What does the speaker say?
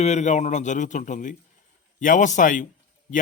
వేరుగా ఉండడం జరుగుతుంటుంది. వ్యవసాయం.